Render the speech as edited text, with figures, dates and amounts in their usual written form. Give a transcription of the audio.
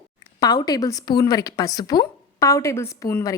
పావు table spoon వరకు పసుపు, పావు టేబుల్ స్పూన్ వరకు.